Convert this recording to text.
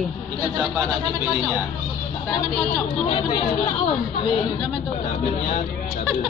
Ingat siapa nanti pilihnya? Dapilnya dapil.